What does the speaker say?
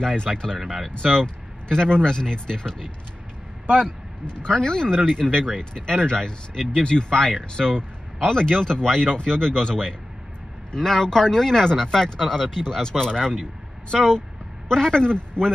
Guys like to learn about it. So, because everyone resonates differently. But carnelian literally invigorates, it energizes, it gives you fire. So all the guilt of why you don't feel good goes away. Now, carnelian has an effect on other people as well around you. So what happens when